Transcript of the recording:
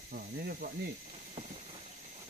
Ha, ni, Pak, ni.